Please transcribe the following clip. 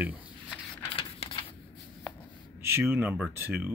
Chew number 2.